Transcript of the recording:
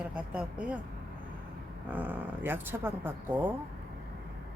갔다 왔고요. 약 처방 받고.